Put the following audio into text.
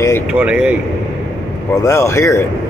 828. Well, they'll hear it.